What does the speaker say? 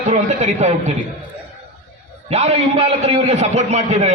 ಅಂತ ಕರಿತಾ ಹೋಗ್ತೀರಿ. ಯಾರೋ ಹಿಂಬಾಲಕರು ಇವರಿಗೆ ಸಪೋರ್ಟ್ ಮಾಡ್ತಿದ್ದಾರೆ.